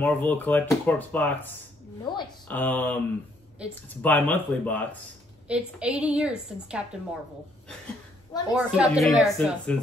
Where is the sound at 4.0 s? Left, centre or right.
Centre.